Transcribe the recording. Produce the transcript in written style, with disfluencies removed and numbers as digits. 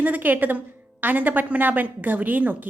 എന്നത് കേട്ടതും അനന്തപത്മനാഭൻ ഗൗരിയെ നോക്കി.